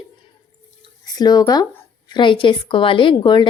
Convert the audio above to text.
స్లోగా ఫ్రై చేసుకోవాలి. గోల్డెన్.